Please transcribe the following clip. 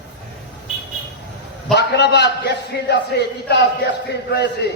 Bakhrabad gas field আছে, Titas gas field রয়েছে।